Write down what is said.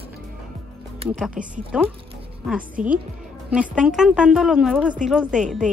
Un cafecito, así. Me está encantando los nuevos estilos de